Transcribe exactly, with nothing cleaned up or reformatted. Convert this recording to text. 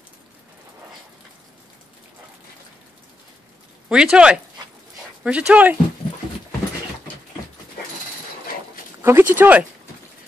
Where's your toy? Where's your toy? Go get your toy.